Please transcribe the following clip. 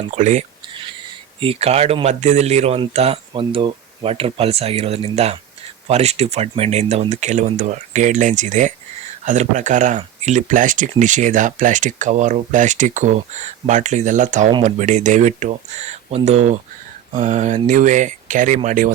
ಅಂದ್ಕೊಳ್ಳಿ. ಈ ಕಾಡು ಮಧ್ಯದಲ್ಲಿರುವಂಥ ಒಂದು ವಾಟರ್ ಫಾಲ್ಸ್ ಆಗಿರೋದ್ರಿಂದ ಫಾರೆಸ್ಟ್ ಡಿಪಾರ್ಟ್ಮೆಂಟಿಂದ ಕೆಲವೊಂದು ಗೈಡ್ಲೈನ್ಸ್ ಇದೆ. ಅದರ ಪ್ರಕಾರ ಇಲ್ಲಿ ಪ್ಲಾಸ್ಟಿಕ್ ನಿಷೇಧ, plastic cover, plastic bottle ಇದೆಲ್ಲ ತಗೊಂಬರ್ಬೇಡಿ ದಯವಿಟ್ಟು. ಒಂದು ನೀವೇ ಕ್ಯಾರಿ ಮಾಡಿ.